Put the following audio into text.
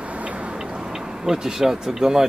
Bocsi srácok, de nagy.